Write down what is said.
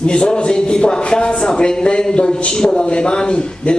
Mi sono sentito a casa prendendo il cibo dalle mani della